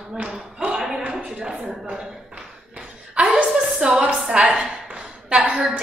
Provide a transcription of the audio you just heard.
Oh, I mean, I hope she doesn't, but I just was so upset that her